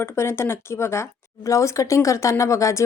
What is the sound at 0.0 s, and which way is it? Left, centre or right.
A woman's voice, left.